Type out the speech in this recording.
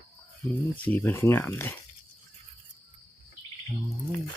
สีเพิ่นคืองามเลย โอ้ย